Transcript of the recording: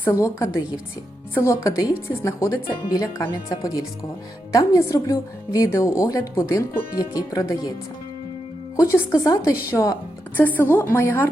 Село Кадиївці. Село Кадиївці знаходиться біля Кам'янця-Подільського. Там я зроблю відеоогляд будинку, який продається. Хочу сказати, що це село має гарну